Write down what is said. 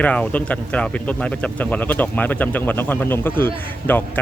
กราวต้นกันกราวเป็นต้นไม้ประจำจังหวัดแล้วก็ดอกไม้ประจำจังหวัดนครพนมก็คือดอก